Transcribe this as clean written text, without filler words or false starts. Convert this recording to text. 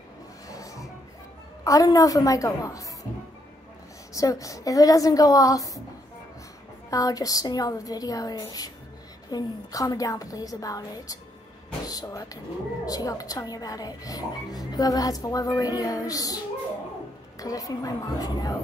I don't know if it might go off. So if it doesn't go off, I'll just send y'all the video and comment down please about it, so y'all can tell me about it. Whoever has the weather radios, because I think my mom should know.